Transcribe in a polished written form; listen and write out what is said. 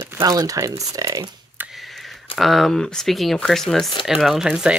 Valentine's Day. Speaking of Christmas and Valentine's Day,